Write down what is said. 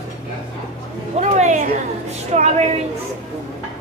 What are we? Strawberries.